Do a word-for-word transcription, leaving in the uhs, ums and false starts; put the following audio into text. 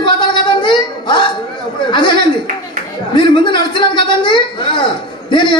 పోతారు కదండి. అదేనండి, మీరు ముందు నడుస్తున్నారు కదండి. నేను.